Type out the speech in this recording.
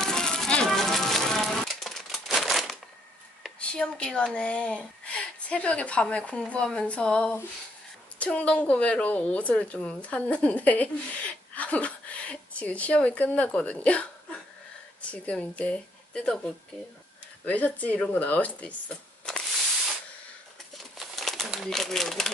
시험 기간에 새벽에 밤에 공부하면서 충동 구매로 옷을 좀 샀는데 한번 지금 시험이 끝났거든요. 지금 이제 뜯어볼게요. 왜 샀지 이런 거 나올 수도 있어. 네가 왜 여기서?